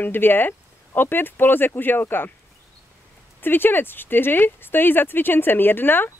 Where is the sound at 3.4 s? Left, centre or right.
Left.